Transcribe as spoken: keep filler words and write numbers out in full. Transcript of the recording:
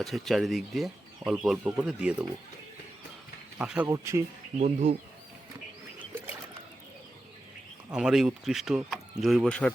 গাছের চারিদিক দিয়ে অল্প অল্প করে দিয়ে দেবো। আশা করছি বন্ধু, আমার এই উৎকৃষ্ট জৈব সার।